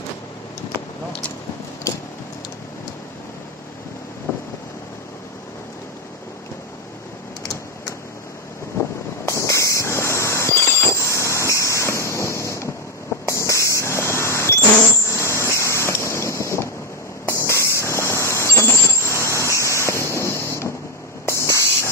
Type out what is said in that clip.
(no speech)